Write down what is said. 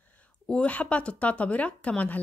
وحبات الطاطا برك كمان. هلا.